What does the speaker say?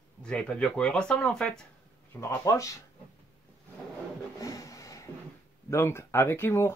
Vous avez pas vu à quoi il ressemble en fait. Je me rapproche. Donc, avec humour.